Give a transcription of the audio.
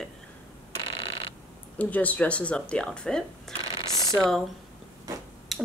It just dresses up the outfit. So.